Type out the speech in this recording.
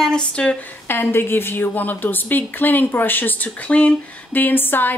Canister, and they give you one of those big cleaning brushes to clean the inside.